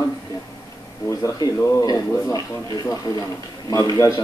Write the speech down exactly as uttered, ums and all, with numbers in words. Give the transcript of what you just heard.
כן. הוא אזרחי, לא? כן, הוא אזרח, הוא אזרח לגמרי. מה, בגלל?